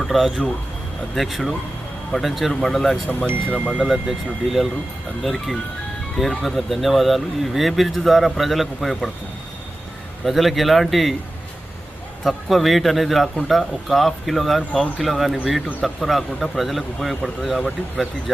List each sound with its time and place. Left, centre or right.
0.0 s speech: centre
3.5 s speech: right
3.8 s speech: centre
10.2 s speech: centre
12.2 s speech: centre